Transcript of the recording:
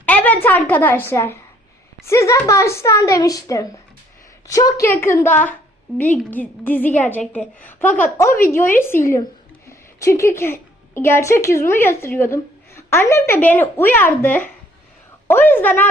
Evet arkadaşlar. Size baştan demiştim. Çok yakında bir dizi gelecekti. Fakat o videoyu sildim. Çünkü gerçek yüzümü gösteriyordum. Annem de beni uyardı. O yüzden.